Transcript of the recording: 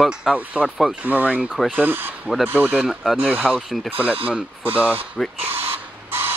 Outside Folkestone Marine Crescent, where they're building a new housing development for the rich.